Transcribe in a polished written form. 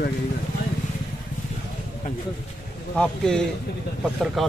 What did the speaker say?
आपके पत्रकार।